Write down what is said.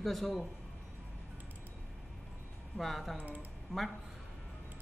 Cao su và thằng Mark.